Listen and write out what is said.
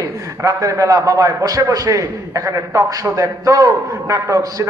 রাতের বেলা বাবায় বসে বসে এখানে টক শো দেখতো, নাটক।